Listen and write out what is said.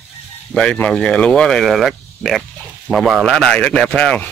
Đây màu lúa đây là rất đẹp, mà bờ lá đài rất đẹp phải không?